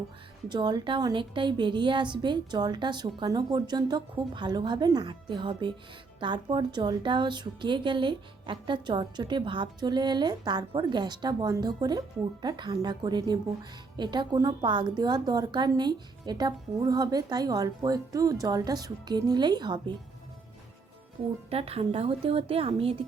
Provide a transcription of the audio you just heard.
জলটা অনেকটাই বেরিয়ে আসবে। জলটা শুকানো পর্যন্ত খুব ভালোভাবে নাড়তে হবে। তারপর জলটা শুকিয়ে গেলে একটা চটচটে ভাব চলে এলে তারপর গ্যাসটা বন্ধ করে পুরটা ঠান্ডা করে নেব। এটা কোনো পাক দেওয়ার দরকার নেই, এটা পুর হবে, তাই অল্প একটু জলটা শুকিয়ে নিলেই হবে। পুরটা ঠান্ডা হতে হতে আমি এদিকে